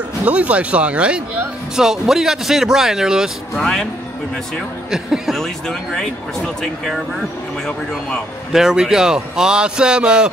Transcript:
Lilies Life song, right? Yep. So what do you got to say to Brian there, Lewis? Brian, we miss you. Lily's doing great. We're still taking care of her, and we hope you're doing well. There we go. Awesome.